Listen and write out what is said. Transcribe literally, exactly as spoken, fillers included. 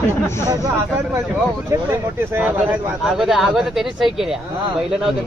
एवढी मोठी सही अगोदर अगोदर अगोदर त्यांनीच सही केल्या, पहिलं नाव.